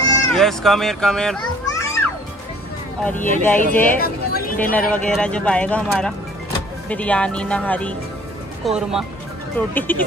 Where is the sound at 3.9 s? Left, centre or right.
Left.